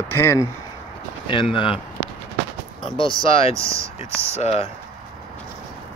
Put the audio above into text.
Pin in on both sides, it's.